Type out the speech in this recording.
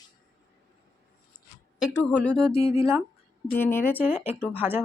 একটু হলুদও দিয়ে দিলাম, দিয়ে নেড়ে চেড়ে একটু ভাজা।